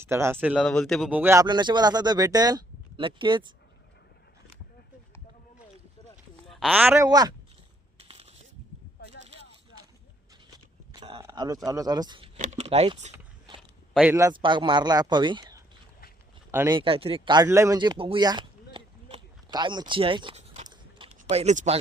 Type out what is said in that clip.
चितडा असेल आता बोलते, पण बघूया, आपल्या नशिबात असला तर भेटेल नक्कीच. अरे वा, आलोच आलोच आलोच. काहीच पहिलाच पाक मारला अपावी आणि काहीतरी काढलंय, म्हणजे बघूया काय मच्छी आहे. पहिलेच पाक.